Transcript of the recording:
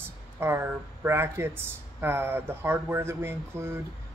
Our brackets, the hardware that we include.